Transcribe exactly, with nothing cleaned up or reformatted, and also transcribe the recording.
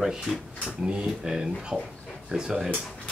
Right hip, knee and hop. As well as.